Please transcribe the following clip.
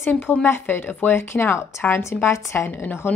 Simple method of working out timesing by 10 and 100.